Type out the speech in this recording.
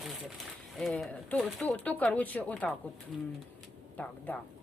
Друзі. То, короче, отак от. Так, да.